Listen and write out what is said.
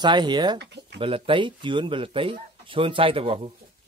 Sai hiya balatai tiun balatai son sai ta bahu.